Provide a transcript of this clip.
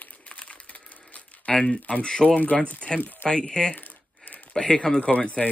And I'm sure I'm going to tempt fate here, but here come the comments saying,